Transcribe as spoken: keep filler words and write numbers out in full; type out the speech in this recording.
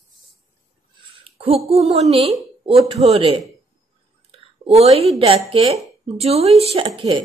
খুকুমণি ওঠো রে, ওই ডাকে জুঁই শাখে।